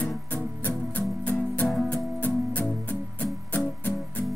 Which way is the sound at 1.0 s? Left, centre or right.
Left.